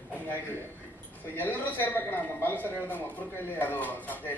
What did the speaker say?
ಹಂಗಾಗಿದೆ. So ಎಲ್ಲರೂ ಸೇರ್ಬೇಕಣ್ಣ. ನಮ್ಮ Balu sir ಹೇಳ್ದಂಗೆ ಒಬ್ರ ಕೈಲಿ ಅದು ಸಾಧ್ಯ ಇಲ್ಲ.